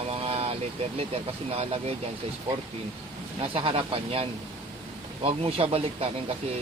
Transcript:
Mga letter-letter kasi nakalagay dyan size 14, nasa harapan yan. Huwag mo siya baliktarin kasi.